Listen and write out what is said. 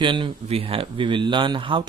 We will learn how